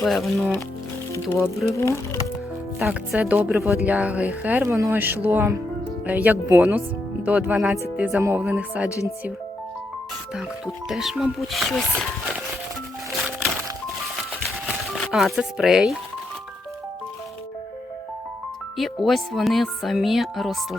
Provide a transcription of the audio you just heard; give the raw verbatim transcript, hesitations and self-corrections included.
Певно, добриво. Так, це добриво для гейхер, воно йшло як бонус до дванадцяти замовлених саджанців. Так, тут теж, мабуть, щось. А, це спрей. І ось вони самі рослини.